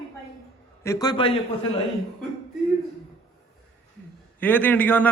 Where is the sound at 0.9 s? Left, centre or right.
Centre.